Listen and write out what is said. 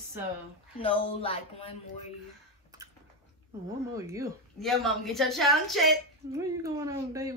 So. No, like one more year. One more year. Yeah, Mom, get your challenge check. Where you going on a date?